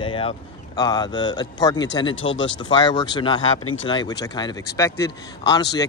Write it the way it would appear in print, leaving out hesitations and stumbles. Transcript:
Day out. The parking attendant told us the fireworks are not happening tonight, which I kind of expected. Honestly, I